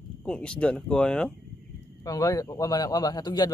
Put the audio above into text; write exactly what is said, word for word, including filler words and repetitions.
Kung isda na kuha no? Wa ba wa ba wa ba natugyad.